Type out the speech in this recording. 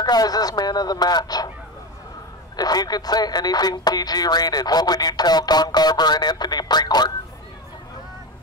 Guys' man of the match. If you could say anything PG rated, what would you tell Don Garber and Anthony Precourt?